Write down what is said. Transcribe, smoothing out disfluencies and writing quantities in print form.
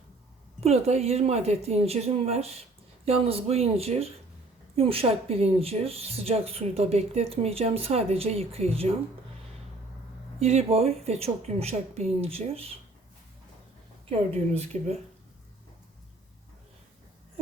Burada 20 adet incirim var. Yalnız bu incir yumuşak bir incir. Sıcak suyda bekletmeyeceğim. Sadece yıkayacağım. İri boy ve çok yumuşak bir incir. Gördüğünüz gibi.